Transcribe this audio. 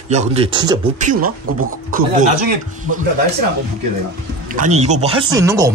야, 근데 진짜 못 피우나? 이거 뭐, 그 뭐. 아니야, 나중에 뭐, 나 날씨를 한번 볼게 내가. 아니, 이거 뭐 할 수 있는 거.